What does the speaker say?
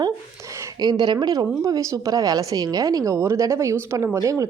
இந்த ரெமெடி ரொம்பவே சூப்பராக வேலை செய்யுங்க. நீங்கள் ஒரு தடவை யூஸ் பண்ணும்போதே உங்களுக்கு